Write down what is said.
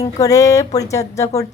করে পরিচর্যা করছি।